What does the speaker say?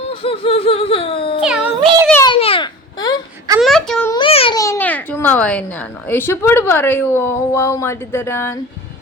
അമ്മ ചുമ്മാ. ചുമ്മാ പറയുന്നതാണോ? യേശുപ്പോട് പറയുവോ ഉവ്വാവ് മാറ്റിത്തരാൻ?